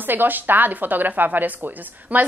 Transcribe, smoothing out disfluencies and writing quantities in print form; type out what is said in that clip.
Você gostar de fotografar várias coisas. Mas